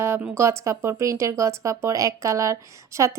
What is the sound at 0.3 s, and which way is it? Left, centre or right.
Speech, right.